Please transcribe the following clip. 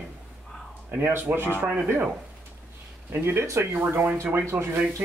And yes, what she's trying to do. And you did say you were going to wait till she's 18.